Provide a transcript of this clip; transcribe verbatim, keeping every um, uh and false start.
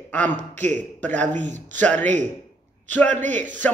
Amke pravi care, care.